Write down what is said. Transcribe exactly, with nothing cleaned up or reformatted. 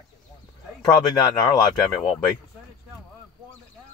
Probably not in our lifetime it won't be.